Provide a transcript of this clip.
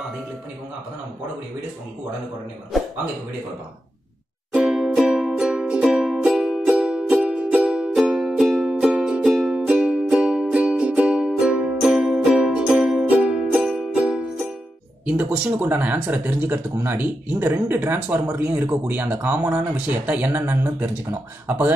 அதையும் கிளிக் பண்ணிக்கோங்க. அப்போ தான் நம்ம போடக்கூடிய வீடியோஸ் உங்களுக்கு உடனுக்குடனே வரும். வாங்க இப்போ வீடியோ போகலாம். இந்த கொஸ்டினுக்கு உண்டான ஆன்சரை தெரிஞ்சுக்கிறதுக்கு முன்னாடி இந்த ரெண்டு டிரான்ஸ்ஃபார்மர்லையும் இருக்கக்கூடிய அந்த காமனான விஷயத்தை என்னென்னு தெரிஞ்சுக்கணும். அப்போ